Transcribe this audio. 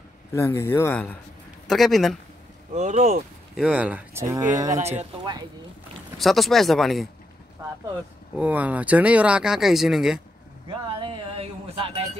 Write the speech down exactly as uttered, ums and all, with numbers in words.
Lah nggih, yo alah. Treke pinten? Loro. Yo alah, jan. Iki karena yo tuwek iki. satus P S ta, Pak, niki? satus. Oh alah, jane yo ora akeh isine nggih. Enggak kali ya iki musak keci.